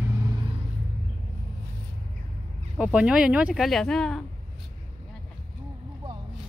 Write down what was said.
Ủa, bỏ nhớ nhớ chỉ cái liền sao?